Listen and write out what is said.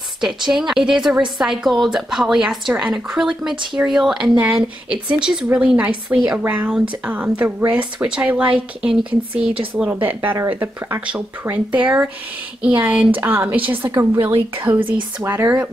stitching. It is a recycled polyester and acrylic material, and then it cinches really nicely around the wrist, which I like, and you can see just a little bit better the actual print there. And it's just like a really cozy sweater.